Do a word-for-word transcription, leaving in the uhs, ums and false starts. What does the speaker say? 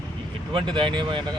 ఎటువంటి దయనీయమైన.